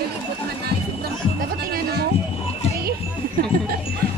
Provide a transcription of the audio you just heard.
Dapat tingnan mo. 3.